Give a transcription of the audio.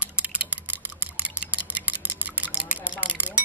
Rồi, bông xuống.